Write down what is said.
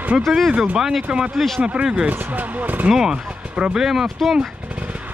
Ну ты видел, баником отлично прыгается. Но проблема в том,